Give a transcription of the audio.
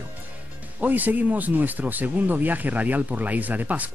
Hoy seguimos nuestro segundo viaje radial por la isla de Pascua.